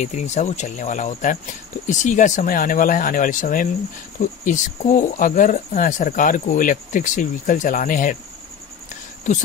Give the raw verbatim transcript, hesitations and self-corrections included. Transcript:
बेहतरीन सा वो चलने वाला होता है। तो इसी का समय आने वाला है, आने वाले समय में। तो इसको अगर सरकार को इलेक्ट्रिक से व्हीकल चलाने हैं तो।